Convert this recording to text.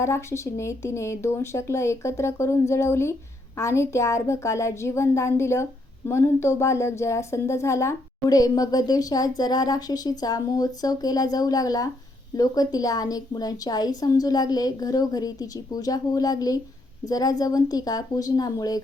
राक्षसीने तिने दोन शकलं एकत्र करून जळवली आणि त्या अर्भकाला जीवनदान दिलं. म्हणून तो बालक जरासंध झाला. पुढे मगध देशात जरा राक्षसीचा महोत्सव केला जाऊ लागला. लोक तिला अनेक मुलांची आई समजू लागले. घरोघरी तिची पूजा होऊ लागली. जरा जवंतिका पूजनामुळे.